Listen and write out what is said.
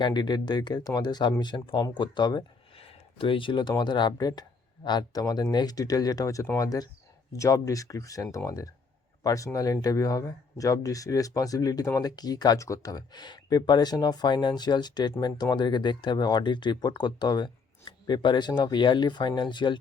ক্যান্ডিডেটদেরকে তোমাদের submission form করতে হবে। তো এই ছিল তোমাদের আপডেট। আর তোমাদের নেক্সট ডিটেল যেটা হচ্ছে তোমাদের জব ডিসক্রিপশন, তোমাদের পার্সোনাল ইন্টারভিউ হবে। জব রেসপন্সিবিলিটি, তোমাদের কী কাজ করতে হবে। Preparation of financial statement তোমাদেরকে দেখতে হবে, অডিট রিপোর্ট করতে হবে। Preparation of yearly financial.